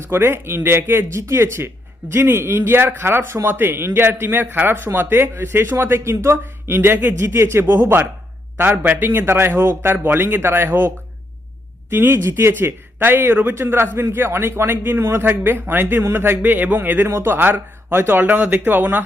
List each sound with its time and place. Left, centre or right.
0.1 s speech: right